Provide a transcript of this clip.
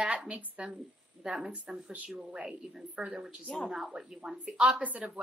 That makes them push you away even further, which is not what you want. It's the opposite of what.